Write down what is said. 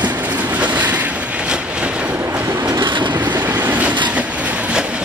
(no speech)